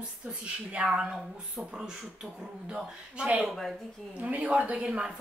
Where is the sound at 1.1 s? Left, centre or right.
Centre.